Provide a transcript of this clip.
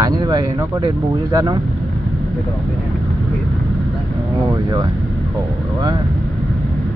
Như vậy nó có đền bù cho dân không? Ôi rồi, khổ quá.